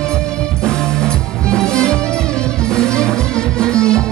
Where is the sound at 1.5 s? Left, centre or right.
Centre.